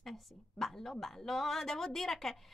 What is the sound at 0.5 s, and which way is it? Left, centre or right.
Speech, centre.